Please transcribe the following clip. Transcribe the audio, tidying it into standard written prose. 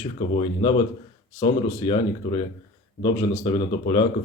Przeciwko wojnie. Nawet są Rosjanie, którzy dobrze nastawione do Polaków.